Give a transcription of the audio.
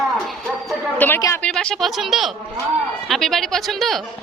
তোমার কি আপির বাসা পছন্দ? আপির বাড়ি পছন্দ?